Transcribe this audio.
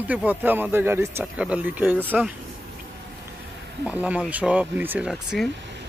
পথে আমাদের গাড়ির চাক্কাটা লিক হয়ে গেছে, মালামাল সব নিচে রাখছি।